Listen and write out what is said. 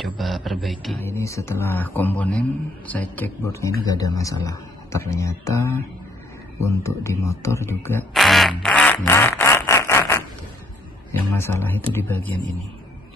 Coba perbaiki. Nah, ini setelah komponen saya cek boardnya ini gak ada masalah. Ternyata untuk di motor juga aman ya. Yang masalah itu di bagian ini.